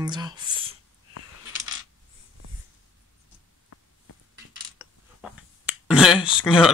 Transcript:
Off. Nurse.